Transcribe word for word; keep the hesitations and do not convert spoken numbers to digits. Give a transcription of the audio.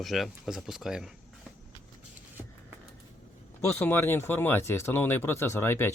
Вже запускаємо. По сумарній інформації, встановлений процесор i п'ять.